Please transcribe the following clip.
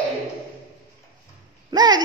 ما هذه؟